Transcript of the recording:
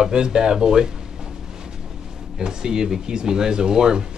This bad boy and see if it keeps me nice and warm.